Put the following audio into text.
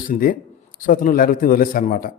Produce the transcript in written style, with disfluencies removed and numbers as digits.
చూస్తుంది. సో అతను లారీ వదిలేస్తాడు అనమాట.